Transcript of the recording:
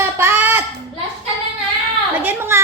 Dapat! Blush ka na nga! Lagyan mo nga.